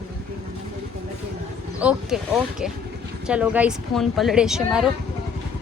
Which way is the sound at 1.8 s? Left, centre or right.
Centre.